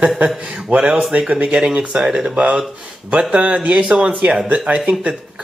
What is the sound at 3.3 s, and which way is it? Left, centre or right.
Speech, right.